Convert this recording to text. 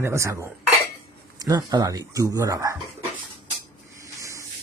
နဲ့ပိုက်ဆံကုန်နော်အဲ့ဒါလေးကြိုပြောတာပါ။